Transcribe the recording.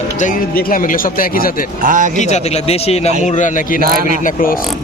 যাই দেখলাম এগুলো সব তো একই জাতের। হ্যাঁ, একই কি জাত এগুলা? দেশি না মুররা নাকি না হাইব্রিড না ক্রস?